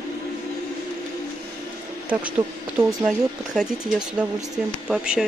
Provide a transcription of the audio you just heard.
Так что, кто узнает, подходите, я с удовольствием пообщаюсь.